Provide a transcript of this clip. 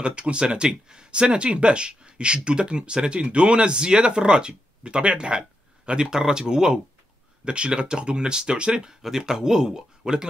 غتكون سنتين، سنتين باش يشدوا داك سنتين دون الزيادة في الراتب. بطبيعة الحال غادي يبقى الراتب هو هو، داكشي اللي غتاخذو من 26 غادي يبقى هو هو، ولكن.